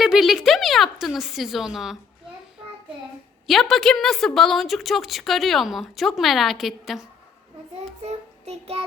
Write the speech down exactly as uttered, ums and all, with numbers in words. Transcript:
Birlikte mi yaptınız siz onu? Yapmadım. Yap bakayım, nasıl baloncuk çok çıkarıyor mu? Çok merak ettim.